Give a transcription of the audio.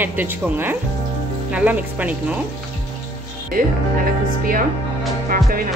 எடுத்து வச்சுக்கோங்க. நல்லா மிக்ஸ் பண்ணிக்கணும். நல்லா கிறிஸ்பியாக பார்க்கவே நல்லா.